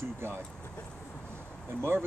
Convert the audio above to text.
Guy. And Marvin.